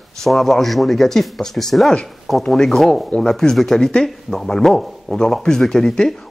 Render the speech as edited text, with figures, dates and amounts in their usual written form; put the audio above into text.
Sans avoir un jugement négatif, parce que c'est l'âge. Quand on est grand, on a plus de qualité. Normalement, on doit avoir plus de qualité.